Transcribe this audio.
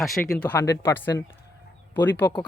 ঘাসে কিন্তু 100% পরিপক্ক।